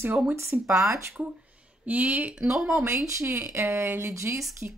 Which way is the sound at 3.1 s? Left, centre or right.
Right.